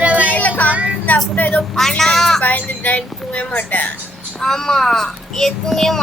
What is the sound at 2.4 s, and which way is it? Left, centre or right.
A woman's voice, left.